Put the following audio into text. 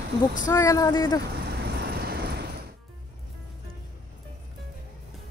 Books ಏನೋ ಅದು ಇದು.